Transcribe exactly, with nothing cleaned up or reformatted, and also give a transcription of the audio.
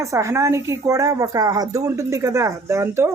సహనానికి కూడా ఒక హద్దు ఉంటుంది కదా. దాంతో.